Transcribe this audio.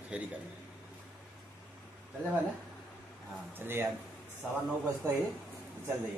फेरी करने। चल जाबा ना? हाँ चलिए यार, 9:15 बजते ही चल जाइए।